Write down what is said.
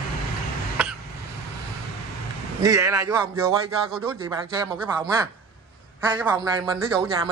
Như vậy là chú Hồng vừa quay cho cô chú chị bạn xem một cái phòng ha. Hai cái phòng này mình thí dụ nhà mình.